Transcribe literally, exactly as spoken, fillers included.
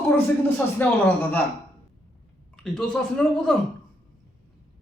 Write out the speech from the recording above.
করেছে কিন্তু সাসনাওয়ালারা দাদা। এটাও সাসনার অবদান।